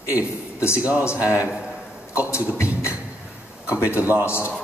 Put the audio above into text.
If the cigars have got to the peak compared to last.